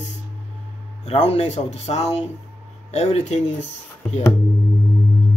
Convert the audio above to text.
Roundness of the sound, everything is here.